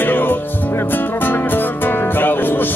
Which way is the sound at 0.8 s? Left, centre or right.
Left.